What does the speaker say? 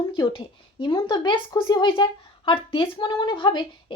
চমকে ওঠে। ইমন তো বেশ খুশি হয়ে যায়। আর তেজ মনে মনে ভাবে।